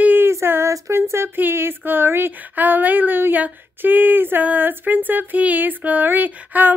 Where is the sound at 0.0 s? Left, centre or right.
Right.